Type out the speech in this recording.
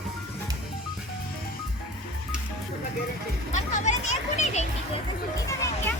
મને ખબર હતી એ કોને જઈ હતી.